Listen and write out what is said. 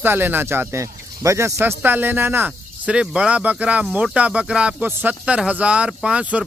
लेना चाहते हैं भाईजान, सस्ता लेना है ना, सिर्फ बड़ा बकरा मोटा बकरा आपको 70,500।